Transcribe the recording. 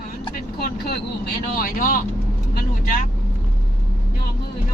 มันเป็นคนเคยอุ้มไอ้น้อยเนาะ มันฮู้จัก ย่อมือย่